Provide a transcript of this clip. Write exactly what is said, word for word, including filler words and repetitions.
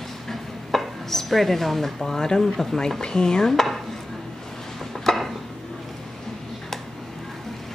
Spread it on the bottom of my pan.